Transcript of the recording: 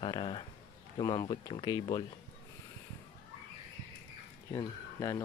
Para lumambot yung cable. Yun, nano.